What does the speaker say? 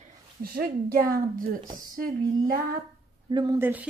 Je garde celui-là, le Mont Delphi.